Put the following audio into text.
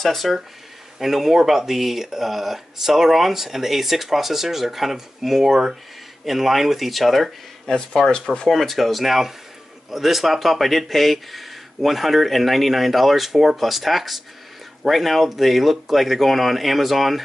Processor. I know more about the Celerons and the A6 processors. They're kind of more in line with each other as far as performance goes. Now, this laptop I did pay $199 for plus tax. Right now they look like they're going on Amazon.